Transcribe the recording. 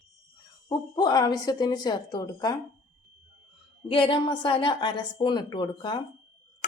ഉപ്പ് ആവശ്യത്തിന് ചേർത്ത് കൊടുക്കാം. ഗരം മസാല അര സ്പൂൺ ഇട്ട് കൊടുക്കാം.